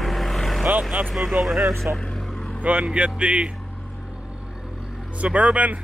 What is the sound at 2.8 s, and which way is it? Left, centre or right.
Speech, centre.